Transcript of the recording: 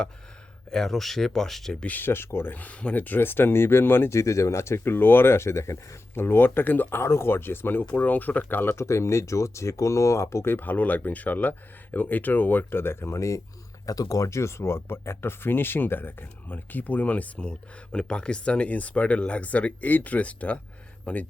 Arrow shape আসছে, বিশ্বাস করেন, মানে ড্রেসটা নেবেন মানে জিতে যাবেন। আচ্ছা, একটু লোয়ারে আসে দেখেন, লোয়ারটা কিন্তু আরও গর্জিয়াস, মানে উপরের অংশটা কালারটা তো এমনি জোস, যে কোনো আপুকেই ভালো লাগবে ইনশাল্লাহ। এবং এটার ওয়ার্কটা দেখেন, মানে এত গর্জিয়াস ওয়ার্ক বা একটা ফিনিশিং দেখেন, মানে কি পরিমাণে স্মুথ, মানে পাকিস্তানি ইন্সপায়ার্ড লাক্সারি এই ড্রেসটা মানে।